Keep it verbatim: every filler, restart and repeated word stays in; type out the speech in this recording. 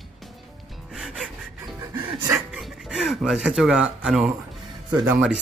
まあ社長があのすごいだんまり。